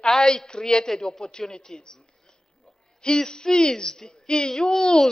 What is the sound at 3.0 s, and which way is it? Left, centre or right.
A man's voice, centre.